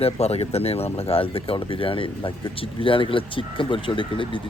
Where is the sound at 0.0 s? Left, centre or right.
Centre.